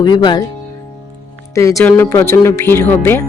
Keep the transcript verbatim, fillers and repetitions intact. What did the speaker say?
রবিবার, তো এই জন্য প্রচণ্ড ভিড় হবে।